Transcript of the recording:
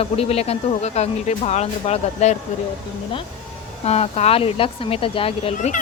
ಗುಡಿ ಬೆಲೆಕಂತೂ ಹೋಗೋಕ್ಕಾಗಂಗಿಲ್ಲ ರೀ. ಭಾಳ ಅಂದ್ರೆ ಭಾಳ ಗದ್ದಲ ಇರ್ತದೆ ರೀ ಇವತ್ತಿನ ದಿನ. ಕಾಲು ಇಡ್ಲಕ್ಕೆ ಸಮೇತ ಜಾಗ ಇರಲ್ರಿ.